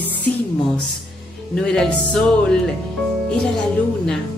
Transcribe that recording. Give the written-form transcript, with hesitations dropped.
Hicimos, no era el sol, era la luna.